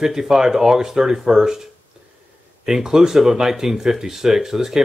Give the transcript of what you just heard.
55 to August 31st, inclusive of 1956. So this came